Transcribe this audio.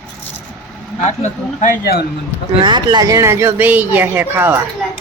આટલો તું ખાઈ જાવ ને મને. આટલા જણા જો બેહી ગયા છે ખાવા.